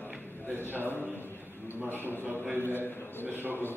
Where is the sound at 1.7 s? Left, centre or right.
Right.